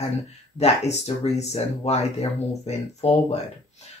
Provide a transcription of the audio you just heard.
And that is the reason why they're moving forward.